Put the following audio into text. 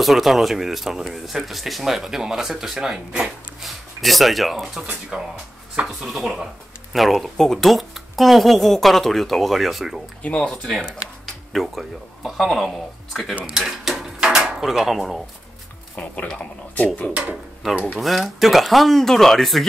それ楽しみです、楽しみです。セットしてしまえば、でもまだセットしてないんで、実際じゃあちょっと時間はセットするところから。なるほど。ここどこの方向から取り寄ったら分かりやすいの？今はそっちでいいんやないかな。了解や。まあ、刃物はもうつけてるんで。これが刃物。これが刃物。ほうほうほう。なるほどね。っていうかハンドルありすぎ。